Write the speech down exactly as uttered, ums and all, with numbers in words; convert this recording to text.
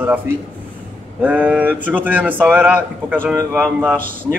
Rafi. E, przygotujemy soura i pokażemy Wam nasz nie.